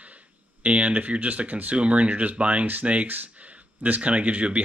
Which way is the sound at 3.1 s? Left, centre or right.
Right.